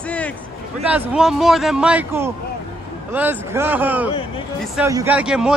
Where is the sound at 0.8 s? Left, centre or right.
Centre.